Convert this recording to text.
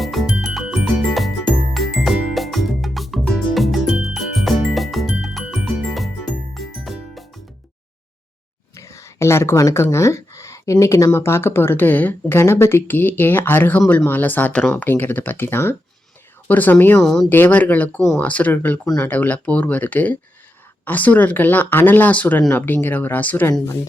எல்லாருக்கும் வணக்கங்க. இன்றைக்கி நம்ம பார்க்க போகிறது கணபதிக்கு ஏன் அருகம்புல் மாலை சாத்துறோம் அப்படிங்கிறத பற்றி தான். ஒரு சமயம் தேவர்களுக்கும் அசுரர்களுக்கும் நடுவில் போர் வருது. அசுரர்கள்லாம் அனலாசுரன் அப்படிங்கிற ஒரு அசுரன் வந்து